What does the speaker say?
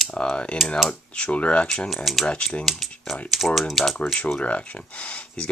In and out shoulder action and ratcheting forward and backward shoulder action. He's